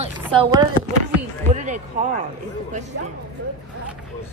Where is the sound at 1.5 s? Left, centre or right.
Right.